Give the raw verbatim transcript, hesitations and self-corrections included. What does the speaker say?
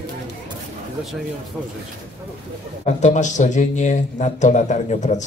I zacząłem ją tworzyć. Pan Tomasz codziennie nad tą latarnią pracuje.